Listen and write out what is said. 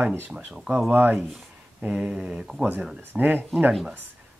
にしましょうか。Y、ここは0ですね。になります。